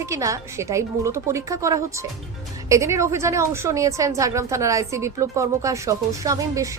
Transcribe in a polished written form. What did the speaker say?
কিনা সেটাই মূলত পরীক্ষা করা হচ্ছে। এদিনের অভিযানে অংশ নিয়েছেন ঝাড়গ্রাম থানার আইসি বিপ্লব কর্মকার সহ শামীম।